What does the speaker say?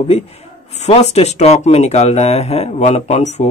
भी first stock में निकाल रहे हैं 1/4।